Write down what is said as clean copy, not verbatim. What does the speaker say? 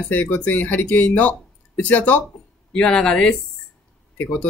整骨院ハリキュー院の内田と岩永です。ってこと。